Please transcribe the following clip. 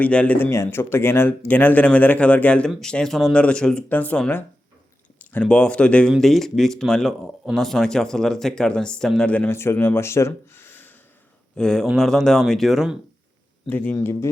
İlerledim yani. Çok da genel denemelere kadar geldim. İşte en son onları da çözdükten sonra hani bu hafta ödevim değil. Büyük ihtimalle ondan sonraki haftalarda tekrardan sistemler denemesi çözmeye başlarım. Onlardan devam ediyorum. Dediğim gibi.